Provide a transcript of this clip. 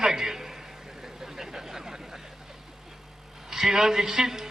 लागेल. शीला दीक्षित.